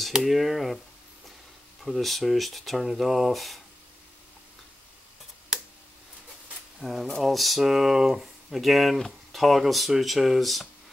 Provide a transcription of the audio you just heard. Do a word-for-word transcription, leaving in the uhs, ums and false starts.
Here I put a switch to turn it off, and also again toggle switches.